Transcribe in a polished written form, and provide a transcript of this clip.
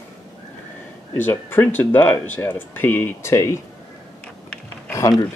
Is I printed those out of PET, 100%